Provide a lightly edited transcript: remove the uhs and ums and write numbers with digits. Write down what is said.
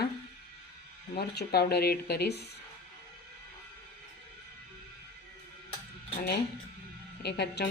મરચું powder add કરીશ અને એકાદ.